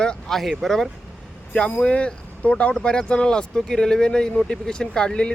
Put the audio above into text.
आहे, बरोबर? त्यामुळे तो डाऊट बऱ्याच जणांना असतो की रेल्वेनं ही नोटिफिकेशन काढलेली.